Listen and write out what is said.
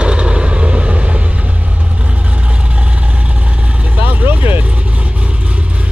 It sounds real good.